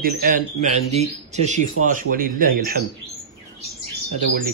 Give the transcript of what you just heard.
الآن ما عندي حتى شي vache ولله الحمد. هذا هو اللي.